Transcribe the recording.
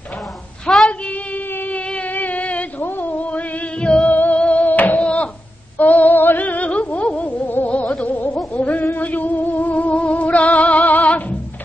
사기 소여 얼고 동주라.